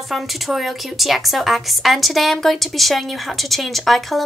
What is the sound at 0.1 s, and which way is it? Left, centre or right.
A woman's voice, centre.